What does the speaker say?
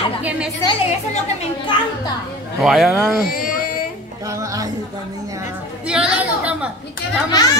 Que me celen, eso es lo que me encanta. Vaya, nada. Cama, ay, esta niña. Dígale algo, cama. Cama.